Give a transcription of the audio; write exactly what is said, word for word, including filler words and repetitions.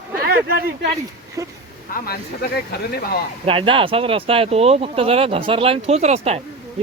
हा माणसाचा काही खरं नाही भावा. राजदा, असाच रस्ता आहे तो, फक्त जरा घसरला आणि तोच रस्ता आहे.